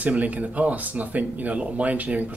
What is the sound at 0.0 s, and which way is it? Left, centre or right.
Speech, right.